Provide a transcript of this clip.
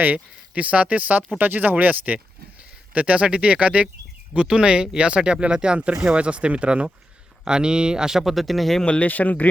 आहे ती 6 ते 7 फुटाची झावळी असते, तर त्यासाठी ती एखाद एक गुंतू नये यासाठी आपल्याला ते अंतर ठेवायचं असते मित्रांनो. आणि अशा पद्धतीने हे मलेशियन ग्रीन.